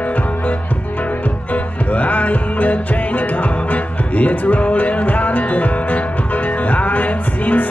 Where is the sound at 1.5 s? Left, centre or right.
Left.